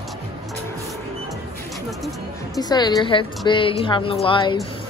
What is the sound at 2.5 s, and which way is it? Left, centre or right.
A woman's voice, centre.